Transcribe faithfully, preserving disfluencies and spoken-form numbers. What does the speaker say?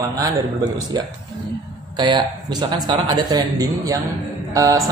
Kalangan, dari berbagai usia. Kayak misalkan sekarang ada trending yang uh,